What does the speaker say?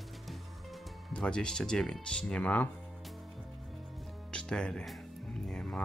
29 nie ma. 4 nie ma.